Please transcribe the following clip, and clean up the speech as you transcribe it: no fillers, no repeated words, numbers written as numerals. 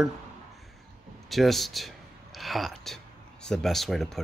Just hot is the best way to put it.